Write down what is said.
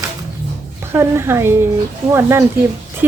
เพิ่นให้งวดนั่นที่